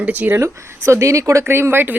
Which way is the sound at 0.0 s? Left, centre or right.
Right.